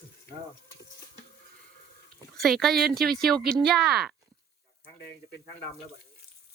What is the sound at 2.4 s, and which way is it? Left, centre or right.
Speech, centre.